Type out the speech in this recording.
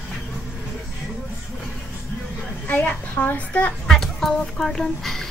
I got pasta at Olive Garden.